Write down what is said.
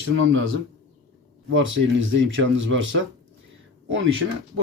Lazım. Varsa elinizde, imkanınız varsa. Onun içine bu.